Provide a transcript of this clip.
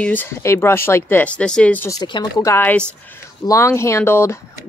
Use a brush like this. This is just a Chemical Guys long-handled